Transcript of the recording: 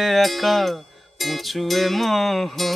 একা উঁচুয়ে মোহ।